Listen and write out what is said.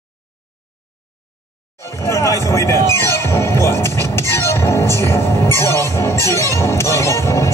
Nice way down. What? Yeah. What? Yeah.